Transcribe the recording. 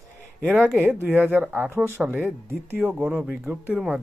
এর আগে 2018 সালে দ্বিতীয় গণবিজ্ঞপ্তির মাধ্যমে।